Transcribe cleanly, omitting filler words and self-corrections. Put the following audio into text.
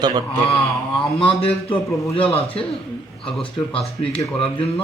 আমাদের তো প্রপোজাল আছে আগস্টের ফার্স্ট উইকে করার জন্য।